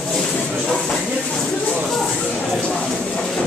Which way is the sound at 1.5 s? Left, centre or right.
Centre.